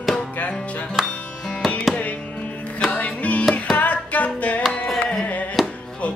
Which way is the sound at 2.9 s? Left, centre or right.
Left.